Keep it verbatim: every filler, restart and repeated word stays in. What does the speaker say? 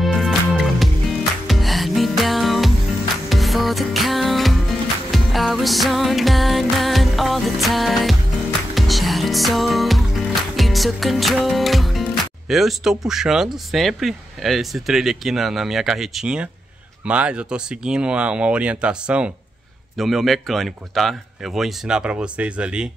Had me down for the count. I was on nine nine all the time. Shattered soul, you took control. Eu estou puxando sempre esse trailer aqui na, na minha carretinha, mas eu estou seguindo uma, uma orientação do meu mecânico, tá? Eu vou ensinar para vocês ali.